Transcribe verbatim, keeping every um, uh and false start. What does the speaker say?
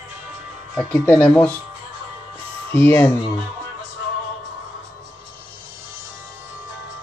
Aquí tenemos cien.